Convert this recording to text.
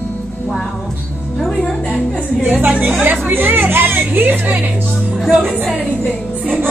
Wow. Nobody heard that. You guys didn't hear that. Yes, I did. Yes, we did. After he's finished. Nobody said anything. See?